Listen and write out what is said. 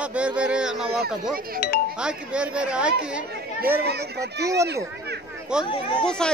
ಬೇರೆ ಬೇರೆ ನಾವು ಹಾಕೋದು, ಹಾಕಿ ಬೇರೆ ಬೇರೆ ಹಾಕಿ ಬೇರೆ ಒಂದು ಪ್ರತಿಯೊಂದು ಒಂದು ಮಗು ಸಹ.